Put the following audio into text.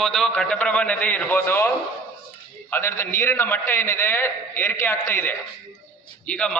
ಇರ್ಬೋದು, ಘಟಪ್ರಭಾ ನದಿ ಇರ್ಬೋದು, ಅದರದ್ದು ನೀರಿನ ಮಟ್ಟ ಏನಿದೆ ಏರಿಕೆ ಆಗ್ತಾ ಇದೆ ಈಗ.